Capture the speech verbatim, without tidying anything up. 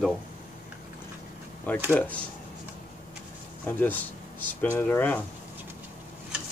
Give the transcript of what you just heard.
Like this, and just spin it around.